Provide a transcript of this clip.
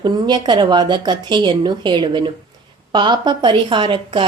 ಪುಣ್ಯಕರವಾದ ಕಥೆಯನ್ನು ಹೇಳುವೆನು. ಪಾಪ ಪರಿಹಾರಕ್ಕಾಗಿ.